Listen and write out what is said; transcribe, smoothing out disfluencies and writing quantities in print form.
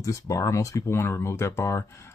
This bar, most people want to remove that bar.